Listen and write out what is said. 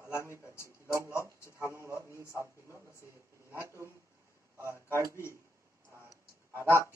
Alangli pen chingki longlo, chethan longlo, ning sampiklo, lasi pini nangtum Karbi arat.